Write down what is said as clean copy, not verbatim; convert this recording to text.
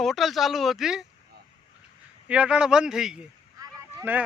Hotel ચાલુ હતી, એ અટાણે બંધ થઈ ગઈ ને.